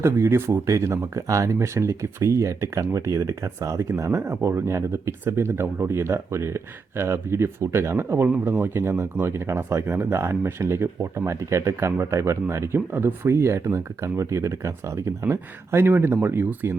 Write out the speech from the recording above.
Video footage നമുക്ക് ആനിമേഷനിലേക്ക് free ആയിട്ട് convert ചെയ്തെടുക്കാൻ സാധിക്കുന്നതാണ്. അപ്പോൾ ഞാനിത് പിക്സബേയിൽ നിന്ന് ഡൗൺലോഡ് ചെയ്ത ഒരു വീഡിയോ ഫൂട്ടേജാണ്. അപ്പോൾ ഇവിടെ നോക്കിക്കഴിഞ്ഞാൽ നിങ്ങൾക്ക് നോക്കിക്കഴിഞ്ഞാൽ കാണാൻ സാധിക്കുന്നതാണ്, ഇത് ആനിമേഷനിലേക്ക് ഓട്ടോമാറ്റിക്കായിട്ട് കൺവേർട്ടായി വരുന്നതായിരിക്കും. അത് ഫ്രീ ആയിട്ട് നിങ്ങൾക്ക് കൺവേർട്ട് ചെയ്തെടുക്കാൻ സാധിക്കുന്നതാണ്. അതിനുവേണ്ടി നമ്മൾ യൂസ് ചെയ്യുന്ന